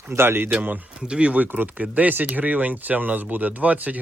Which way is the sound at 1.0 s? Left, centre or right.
Centre.